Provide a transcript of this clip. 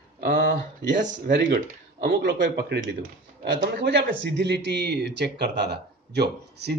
Yes, very good. અમુક લોકોએ પકડી લીધું. તમને ખબર છે, આપણે સીધી લીટી ચેક કરતા હતા. જો સીધી.